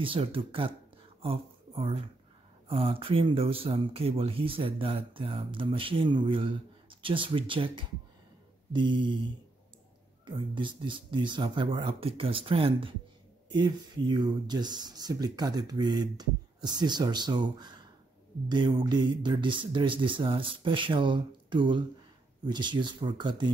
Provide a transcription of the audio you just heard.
Scissor to cut off or trim those cable. He said that the machine will just reject this fiber optic strand if you just simply cut it with a scissor. So there is this special tool which is used for cutting.